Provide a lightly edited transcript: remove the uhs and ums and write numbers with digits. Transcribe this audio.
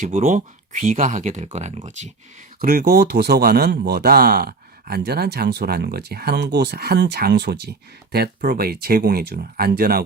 집으로 귀가하게 될 거라는 거지. 그리고 도서관은 뭐다? 안전한 장소라는 거지. 한 곳, 한 장소지. That provide, 제공해주는 안전하고.